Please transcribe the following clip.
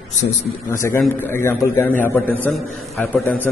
Second example क्या है? Hypertension. Hypertension.